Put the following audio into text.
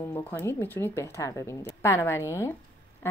بکنید، می‌تونید بهتر ببینید. بنابراین.